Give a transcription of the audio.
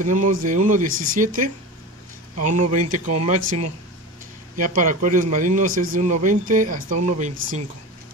Tenemos de 1.17 a 1.20 como máximo. Ya para acuarios marinos es de 1.20 hasta 1.25.